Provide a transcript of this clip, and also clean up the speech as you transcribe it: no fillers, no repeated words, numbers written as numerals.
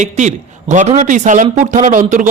ব্যক্তির। ঘটনাটি সালানপুর থানার অন্তর্গত।